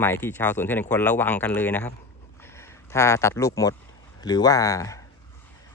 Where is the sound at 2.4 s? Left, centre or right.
Centre.